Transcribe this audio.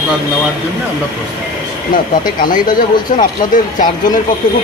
নেওয়ার জন্য আমরা প্রস্তুত আছি। না, তাতে কানাইদা যা বলছেন আপনাদের চারজনের পক্ষে খুব।